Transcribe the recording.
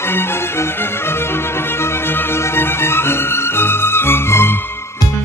(no speech)